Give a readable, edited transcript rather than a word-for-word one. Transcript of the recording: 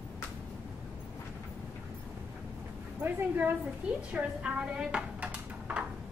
Boys and girls, the teachers added.